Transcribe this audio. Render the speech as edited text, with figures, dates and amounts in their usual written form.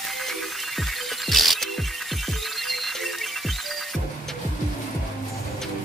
(no speech)